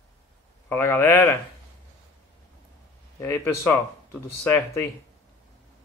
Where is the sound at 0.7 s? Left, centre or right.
Centre.